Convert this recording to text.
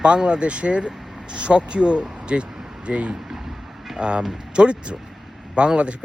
বাংলাদেশের স্বকীয় যেই চরিত্র, বাংলাদেশ।